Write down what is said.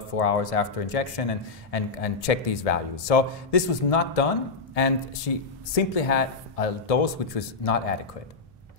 4 hours after injection and check these values. So this was not done, and she simply had a dose which was not adequate.